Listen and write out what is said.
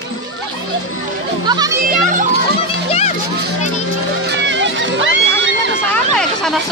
Bapak minggir, Bapak minggir. Ke sana ya, ke sana.